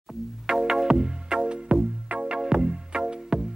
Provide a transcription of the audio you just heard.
(no speech)